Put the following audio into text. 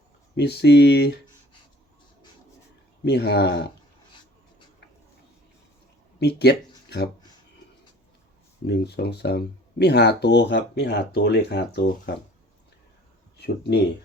มี 4 มี 5 มี 7 ครับ หนึ่ง สอง สาม มีห้าตัวครับ มีห้าตัว เลขห้าตัวครับ ชุดนี้